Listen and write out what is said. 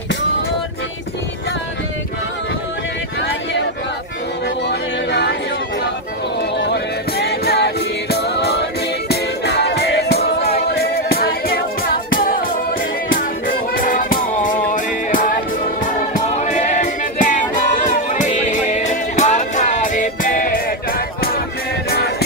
Dormi stidda di cori, ca iu qua fori, ca iu qua fori, bella di dormi stidda di cori, ca iu qua fori, allura mori, allura mori, mi sentu muriri, alzati bedda e fammi trasiri.